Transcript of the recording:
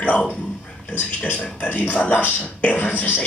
Glauben, dass ich deshalb Berlin verlasse. Irren Sie sich.